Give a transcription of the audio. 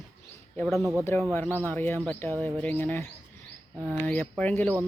എവിടെ നിന്ന് ഉപദ്രവം വരണമെന്ന് അറിയാൻ പറ്റാതെ ഇവരിങ്ങനെ എപ്പോഴെങ്കിലും ഒന്ന്.